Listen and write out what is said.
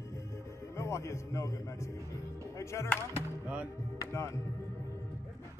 Milwaukee has no good Mexican food. Hey, Cheddar, huh? None. None.